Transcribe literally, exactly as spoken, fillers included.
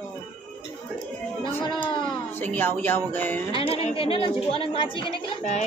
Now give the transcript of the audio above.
Nang kono. Sing yau-yau kae. Ayo nang kene lho, jupuk nang laci kene iki lho.